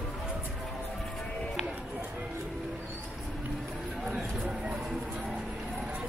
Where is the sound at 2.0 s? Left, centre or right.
Right.